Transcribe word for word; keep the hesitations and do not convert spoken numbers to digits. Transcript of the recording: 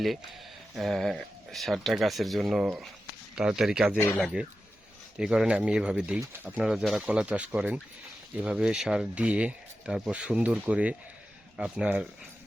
সারটা গাছের জন্য তাড়াতাড়ি কাজে লাগে, এই কারণে আমি এভাবে দিই। আপনারা যারা কলা চাষ করেন, এভাবে সার দিয়ে তারপর সুন্দর করে আপনার।